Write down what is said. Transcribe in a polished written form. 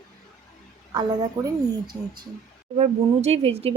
আলাদা করে নিয়ে নিয়েছি। এবার বুনু যেই ভেজিটেবল।